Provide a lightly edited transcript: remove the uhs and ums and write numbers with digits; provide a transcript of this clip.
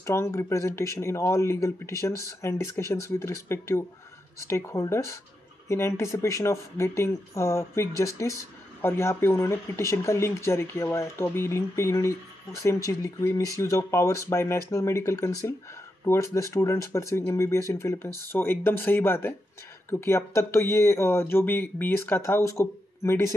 Strong representation in all legal petitions and discussions with respective stakeholders in anticipation of getting quick justice. और यहाँ पे उन्होंने petition का link जारी किया हुआ है। तो अभी लिंक पे इन्होंने सेम चीज़ लिखी हुई, misuse of powers by National Medical Council towards the students pursuing MBBS in Philippines. So एकदम सही बात है, क्योंकि अब तक तो ये जो भी BS का था उसको मेडिसिन।